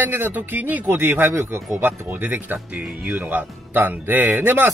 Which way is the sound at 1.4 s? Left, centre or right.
Right.